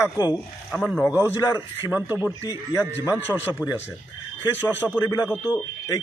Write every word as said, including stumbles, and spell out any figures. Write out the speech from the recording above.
আকৌ আমাৰ নগাঁও জিলাৰ সীমান্তৱৰ্তী ইয়াত যিমান চৰ চাপৰি আছে, সেই চৰ চাপৰিবিলাকতো এই।